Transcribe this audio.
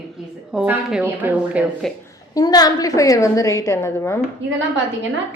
Piece. Okay. இந்த amplifier வந்து rate என்னது மேம்? இதெல்லாம் பார்த்தீங்கன்னா.